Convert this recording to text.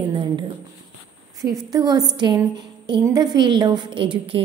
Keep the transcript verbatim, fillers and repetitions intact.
ചെയ്യുന്നുണ്ട്. Fifth question, in the field of education.